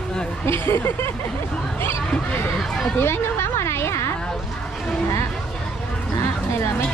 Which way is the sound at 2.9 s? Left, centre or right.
Left.